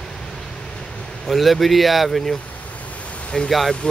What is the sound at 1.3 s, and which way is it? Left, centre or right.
Speech, centre.